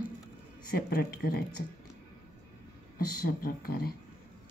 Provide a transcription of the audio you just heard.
Separate करायचं अशा प्रकारे.